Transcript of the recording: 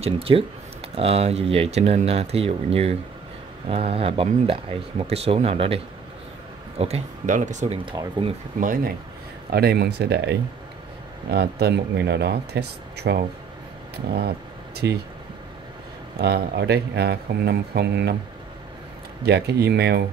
Trình trước. Vì vậy cho nên thí dụ như bấm đại một cái số nào đó đi. Ok, đó là cái số điện thoại của người khách mới này. Ở đây mình sẽ để tên một người nào đó, test 12 T, ở đây 0505 và cái email.